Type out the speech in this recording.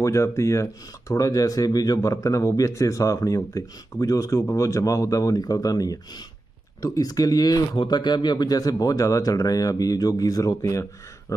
हो जाती है थोड़ा, जैसे भी जो बर्तन है वो भी अच्छे से साफ़ नहीं होते, क्योंकि जो उसके ऊपर वो जमा होता है वो निकलता नहीं है। तो इसके लिए होता क्या, अभी अभी जैसे बहुत ज़्यादा चल रहे हैं अभी जो गीज़र होते हैं।